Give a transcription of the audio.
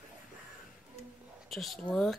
Just look.